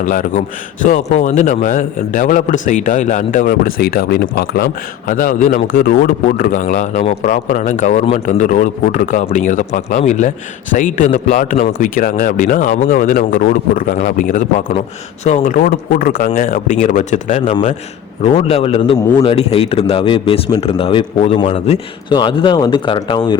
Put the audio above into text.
நல்லாயிருக்கும். ஸோ அப்போது வந்து நம்ம டெவலப்டு சைட்டா இல்லை அன்டெவலப்டு சைட்டா அப்படின்னு பார்க்கலாம். அதாவது நமக்கு ரோடு போட்டிருக்காங்களா, நம்ம ப்ராப்பரான கவர்மெண்ட் வந்து ரோடு போட்டிருக்கா அப்படிங்கிறத பார்க்கலாம். இல்லை சைட்டு அந்த பிளாட் நமக்கு விற்கிறாங்க அப்படின்னா அவங்க வந்து நமக்கு ரோடு போட்டிருக்காங்களா அப்படிங்கிறத பார்க்கணும். ஸோ அவங்க ரோடு போட்டிருக்காங்க அப்படிங்கிற பட்சத்தில் நம்ம ரோட் லெவலிருந்து 3 அடி ஹைட் இருந்தாவே, பேஸ்மெண்ட் இருந்தாவே போதுமானது. ஸோ அதுதான் வந்து கரெக்டாகவும் இருக்கும்.